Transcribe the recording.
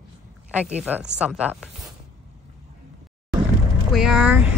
I give a thumbs up. We are